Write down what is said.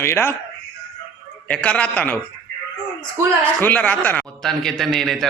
వీడా ఎక్కడ రాస్తాను? స్కూల్లో రాస్తాను. మొత్తానికైతే నేనైతే.